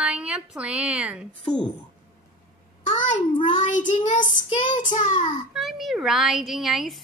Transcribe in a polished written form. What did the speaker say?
A plane. 4. I'm riding a scooter. I'm riding a